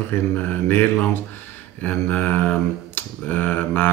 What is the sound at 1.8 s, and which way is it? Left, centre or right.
Finger snapping, left.